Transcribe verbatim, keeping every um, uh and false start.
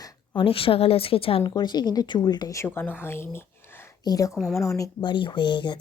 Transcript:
অনেক সকালে আজকে চান করেছি, কিন্তু চুলটাই শুকানো হয়নি। এইরকম আমার অনেকবারই হয়ে গেছে।